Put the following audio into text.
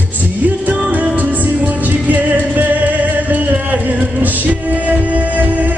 So you don't have to see what you get, bear the lion's share.